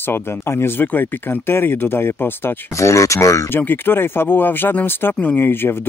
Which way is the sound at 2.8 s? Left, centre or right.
Left.